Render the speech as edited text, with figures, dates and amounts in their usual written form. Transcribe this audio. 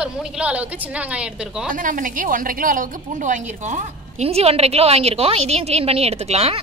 ஒரு 3 கிலோ அளவுக்கு சின்ன வெங்காயம் எடுத்திருக்கோம். வந்து நம்ம இன்னைக்கு 1.5 கிலோ அளவுக்கு பூண்டு வாங்கியிருக்கோம். இஞ்சி 1.5 கிலோ வாங்கியிருக்கோம். இதையும் க்ளீன் பண்ணி எடுத்துக்கலாம்.